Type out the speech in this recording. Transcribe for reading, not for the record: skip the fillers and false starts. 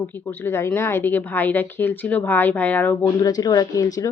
কী করছিলো জানি না। এদিকে ভাইরা খেলছিল, ভাইয়ের আরও বন্ধুরা ছিল, ওরা খেলছিল।